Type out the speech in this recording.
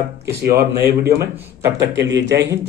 किसी और नए वीडियो में। तब तक के लिए जय हिंद।